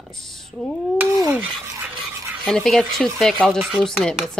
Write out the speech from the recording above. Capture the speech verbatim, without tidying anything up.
Ooh. And if it gets too thick, I'll just loosen it with some.